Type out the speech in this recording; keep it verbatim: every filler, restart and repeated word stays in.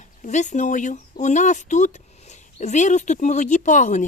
Весною у нас тут виростуть молоді пагони.